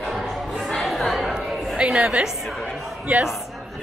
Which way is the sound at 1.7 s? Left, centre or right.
Centre.